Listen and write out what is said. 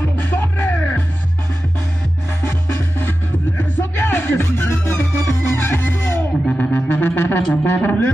Los Torres. Eso claro que sí, señor. Eso.